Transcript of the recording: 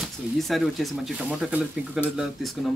So ఈ శారీ వచ్చేసి మంచి tomato colour pink కలర్లో తీసుకున్నాము.